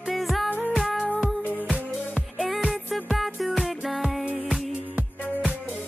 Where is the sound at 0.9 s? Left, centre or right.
Centre.